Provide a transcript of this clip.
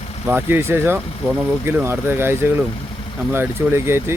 ബാക്കി വിശേഷം പോകുന്ന പോക്കിലും അടുത്ത കാഴ്ചകളും നമ്മൾ അടിച്ചുപൊളിയൊക്കെ ആയിട്ട്.